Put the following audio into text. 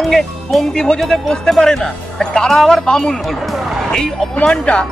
সঙ্গে পংক্তি ভোজতে বসতে পারে না, তারা আবার বামুন হলো। এই অপমানটা।